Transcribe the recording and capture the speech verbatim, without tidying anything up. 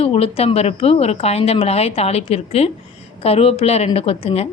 உளுத்தம்பருப்பு, ஒரு காய்ந்த மிளகாய் தாளிப்பிற்கு, கருவேப்பிலை ரெண்டு கொத்துங்க.